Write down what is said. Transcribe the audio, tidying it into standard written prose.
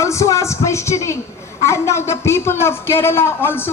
Also asked questioning, and now the people of Kerala also.